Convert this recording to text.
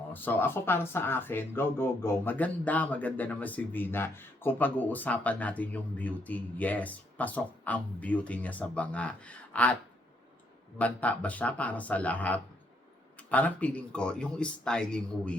So ako para sa akin, go, go, go. Maganda, maganda naman si Vina. Kung pag-uusapan natin yung beauty, yes, pasok ang beauty niya sa banga. At banta ba siya para sa lahat? Parang feeling ko, yung styling.